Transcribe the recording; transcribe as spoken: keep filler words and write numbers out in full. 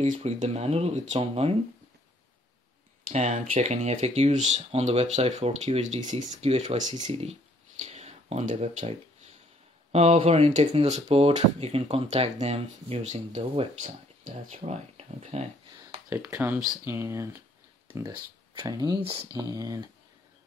Please read the manual, it's online, and check any F A Qs on the website for Q H D C, Q H Y C C D on their website. Uh, for any technical support, you can contact them using the website. That's right. Okay, so it comes in, I think that's Chinese, and